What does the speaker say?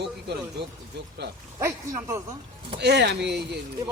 কি করেন? যোগটা এই তুই নামতে। আমি এই যে।